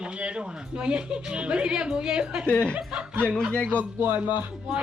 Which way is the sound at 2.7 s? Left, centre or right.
Right.